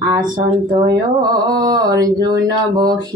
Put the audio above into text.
আসন্ত Arjun.